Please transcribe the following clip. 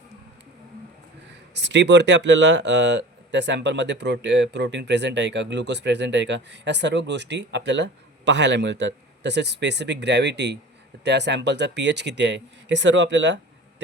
स्ट्रीपवरती आपल्याला त्या सॅम्पलमध्ये protein present आहे का, ग्लुकोज प्रेझेंट आहे का, या सर्व गोष्टी आपल्याला पाहायला मिळतात. तसेच स्पेसिफिक ग्रॅव्हिटी, त्या सॅम्पलचा pH किती आहे, हे सर्व आपल्याला.